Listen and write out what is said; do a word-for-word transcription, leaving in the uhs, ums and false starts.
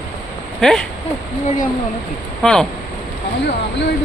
ഏ? ഈ വഴി നമ്മൾ വന്നിട്ടില്ല. ആണോ? അമല് അമലുമായിട്ട്.